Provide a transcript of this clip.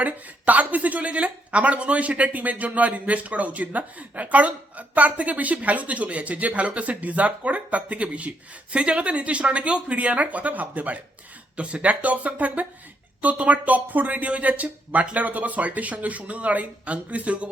তার বেশি চলে গেলে আমার মনে হয় সেটা টিমের জন্য আর ইনভেস্ট করা উচিত না, কারণ তার থেকে বেশি ভ্যালুতে চলে যাচ্ছে, যে ভ্যালুটা সে ডিজার্ভ করে তার থেকে বেশি। সেই জায়গাতে নীতিশ রানাকেও ফিরিয়ে আনার কথা ভাবতে পারে, তো সেটা একটা অপশন থাকবে। তো তোমার টপ 4 রেডি হয়ে যাচ্ছে, বাটলার অথবা সল্টের সঙ্গে সুনীল নারায়ণ, আঙ্ক্রিস।